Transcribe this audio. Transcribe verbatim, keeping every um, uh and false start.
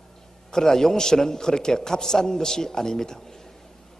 그러나 용서는 그렇게 값싼 것이 아닙니다.